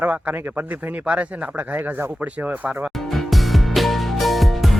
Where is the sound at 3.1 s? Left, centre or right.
Centre.